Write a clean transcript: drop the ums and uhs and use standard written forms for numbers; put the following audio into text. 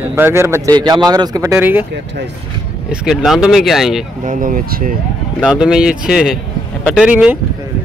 बगैर बच्चे क्या मांग रहे हो उसके पटेरी के? 28। इसके दांतों में क्या आएंगे? दांतों में 6। दांतों में ये 6 है। पटेरी में?